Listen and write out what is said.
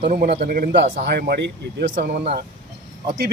ತನುಮನ ಧನಗಳಿಂದ ಸಹಾಯ ಮಾಡಿ ಈ ದೇವಸ್ಥಾನವನ್ನು ಅತಿ.